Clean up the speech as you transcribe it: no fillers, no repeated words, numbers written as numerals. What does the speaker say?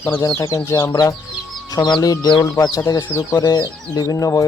আপনারা জেনে থাকেন যে আমরা সোনালী ডেউল বাচ্চা থেকে শুরু করে বিভিন্ন।